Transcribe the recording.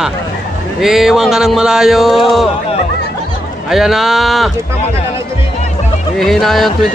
Iwan ka ng malayo. Ayan na. Ihinayan.